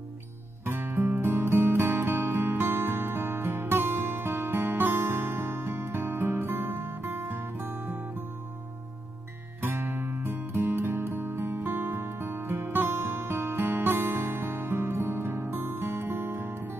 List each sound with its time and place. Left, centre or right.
0.7 s music: right
9.6 s music: right